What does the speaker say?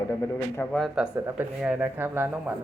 เดี๋ยวมาดูกันครับว่าตัดเสร็จแล้วเป็นยังไงนะครับ ร้านน้องหมา